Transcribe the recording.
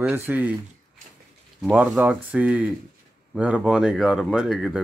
ویسی، مرد آکھسی، مہربانی کر، میݙے کیتے۔